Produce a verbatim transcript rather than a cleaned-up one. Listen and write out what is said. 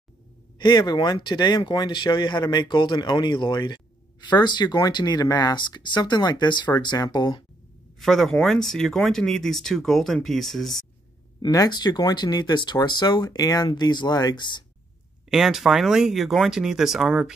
Hey everyone, today I'm going to show you how to make Golden Oni Lloyd. First, you're going to need a mask, something like this for example. For the horns, you're going to need these two golden pieces. Next, you're going to need this torso and these legs. And finally, you're going to need this armor piece.